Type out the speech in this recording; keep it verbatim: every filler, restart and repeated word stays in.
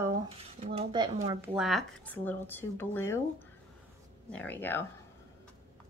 A little bit more black. It's a little too blue. There we go.